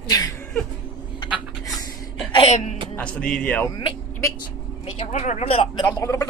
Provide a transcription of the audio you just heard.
That's for the EDL.